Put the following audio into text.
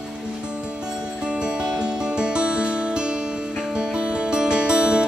(no speech)